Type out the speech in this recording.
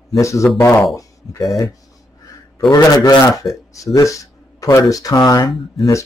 And this is a ball, okay? But we're going to graph it. So this part is time, and this